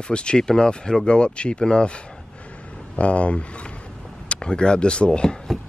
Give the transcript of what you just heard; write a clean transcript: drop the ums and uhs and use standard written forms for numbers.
Was cheap enough. It'll go up cheap enough. We grabbed this little